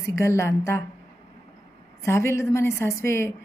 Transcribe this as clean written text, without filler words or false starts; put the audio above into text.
ಸಿಗಲ್ಲ ಅಂತ. ಸಾವಿಲ್ಲದ ಮನೆ ಸಾಸಿವೆ.